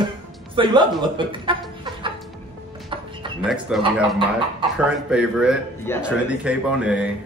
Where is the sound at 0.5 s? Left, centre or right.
Centre.